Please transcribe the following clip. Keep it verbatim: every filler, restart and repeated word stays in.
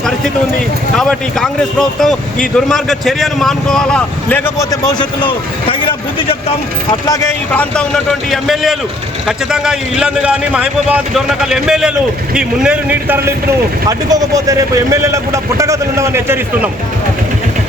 పరిస్థితి ఉంది. కాబట్టి కాంగ్రెస్ ప్రభుత్వం ఈ దుర్మార్గ చర్యను మానుకోవాలా, లేకపోతే భవిష్యత్తులో తగిన బుద్ధి చెప్తాం. అట్లాగే ఈ ప్రాంతం ఉన్నటువంటి ఎమ్మెల్యేలు ఖచ్చితంగా ఈ ఇల్లందు కానీ మహబూబాబాద్, డోర్నకల్ ఎమ్మెల్యేలు ఈ మున్నేరు నీటి తరలింపును అడ్డుకోకపోతే రేపు ఎమ్మెల్యేలకు కూడా పుట్టగతులు ఉండవని హెచ్చరిస్తున్నాం.